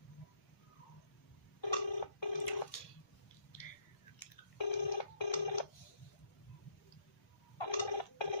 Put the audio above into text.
Ok.